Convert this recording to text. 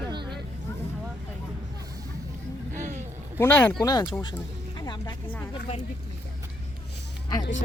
কোনা হ্যান, কোনা হ্যান, সমস্যা নেই।